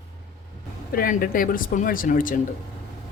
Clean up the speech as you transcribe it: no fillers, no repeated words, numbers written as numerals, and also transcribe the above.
ഒരു 2 table spoon വെളിച്ചെണ്ണ ഒഴിച്ചിട്ടുണ്ട്.